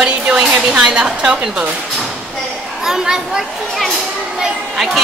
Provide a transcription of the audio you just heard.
What are you doing here behind the token booth? I'm working and this is my I can't.